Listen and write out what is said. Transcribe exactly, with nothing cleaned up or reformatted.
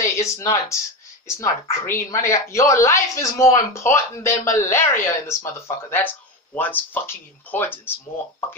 It's not, it's not green, my nigga. Your life is more important than malaria in this motherfucker. That's what's fucking important. It's more fucking.